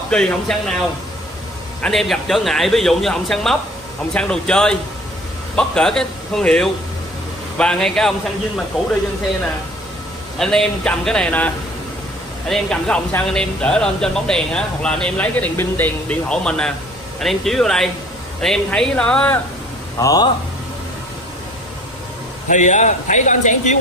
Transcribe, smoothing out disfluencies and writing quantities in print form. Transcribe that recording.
Kỳ họng xăng nào anh em gặp trở ngại, ví dụ như họng xăng móc, họng xăng đồ chơi, bất kể cái thương hiệu, và ngay cả họng xăng zin mà cũ đi trên xe nè, anh em cầm cái này nè, anh em cầm cái họng xăng anh em để lên trên bóng đèn á, hoặc là anh em lấy cái đèn pin, đèn điện thoại mình nè, anh em chiếu vô đây, anh em thấy nó hở thì á, thấy có ánh sáng chiếu.